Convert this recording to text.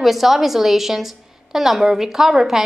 With self-isolations, the number of recovered.